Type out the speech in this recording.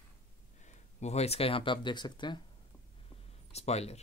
वो है इसका, यहाँ पे आप देख सकते हैं स्पॉइलर।